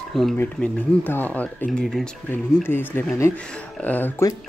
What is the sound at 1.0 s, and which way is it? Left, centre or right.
Speech, left.